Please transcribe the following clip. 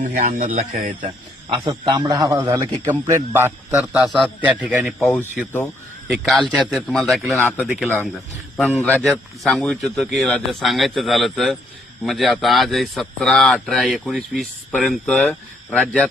हे अंदाज लक्षात यायचा. असं तांबडा हवा झालं की कंप्लीट 72 तासात त्या ठिकाणी पाऊस येतो. हे कालच्या ते तुम्हाला दाखवलं आणि आता देखील सांगतो. पण राज्यात सांगू इच्छितो की राज्यात सांगायचं झालं तर म्हणजे आता आज आहे 17, 18, 19, 20 पर्यंत राज्यात.